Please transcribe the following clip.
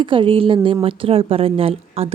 കഴിയില്ലെന്ന് മറ്റൊരാൾ പറഞ്ഞാൽ അത്.